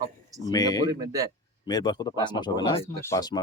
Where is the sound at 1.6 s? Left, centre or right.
Centre.